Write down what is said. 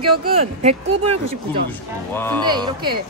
가격은 109불 99전. 99. 와. 근데 이렇게.